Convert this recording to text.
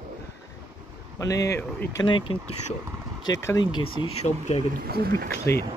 মানে এখানে কিন্তু যেখানেই গেছি সব জায়গায় খুবই ক্লিন।